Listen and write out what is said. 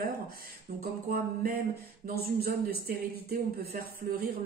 Donc comme quoi, même dans une zone de stérilité, on peut faire fleurir.